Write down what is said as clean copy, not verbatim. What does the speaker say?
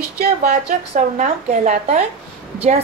निश्चयवाचक सर्वनाम कहलाता है। जैसे।